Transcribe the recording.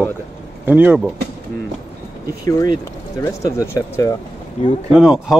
In your book. If you read the rest of the chapter, you can. No. How